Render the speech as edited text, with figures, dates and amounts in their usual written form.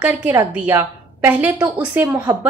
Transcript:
करके रख दिया। पहले तो उसे मोहब्बत।